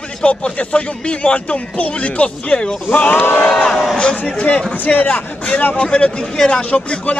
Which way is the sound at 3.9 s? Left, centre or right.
Left.